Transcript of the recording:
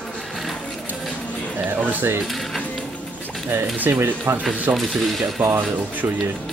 Obviously, in the same way that Plants vs Zombies, so that you get a bar that will show you.